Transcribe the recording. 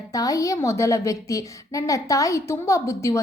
ತಾಯಿಯೇ ಮೊದಲ ವ್ಯಕ್ತಿ. ನನ್ನ ತಾಯಿ ತುಂಬ ಬುದ್ಧಿವಂತ.